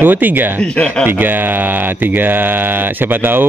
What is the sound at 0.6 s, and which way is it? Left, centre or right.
Speech, centre.